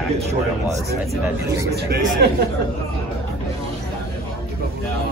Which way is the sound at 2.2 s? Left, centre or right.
Right.